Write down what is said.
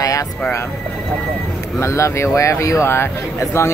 Diaspora. I love you wherever you are, as long